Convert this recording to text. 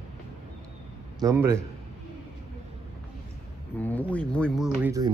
No, hombre. Muy, muy, muy bonito.